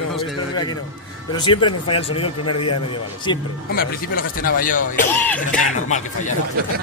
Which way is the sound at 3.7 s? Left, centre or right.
Left.